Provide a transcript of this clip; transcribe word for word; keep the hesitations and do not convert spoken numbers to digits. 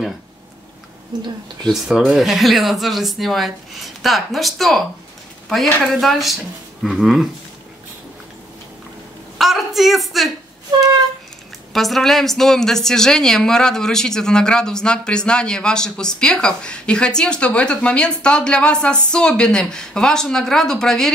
Да. Представляешь? Лена тоже снимает. Так, ну что, поехали дальше. Угу. Артисты! Поздравляем с новым достижением. Мы рады вручить эту награду в знак признания ваших успехов и хотим, чтобы этот момент стал для вас особенным. Вашу награду проверили.